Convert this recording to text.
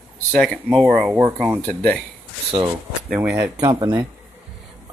Second mower I work on today. So then we had company.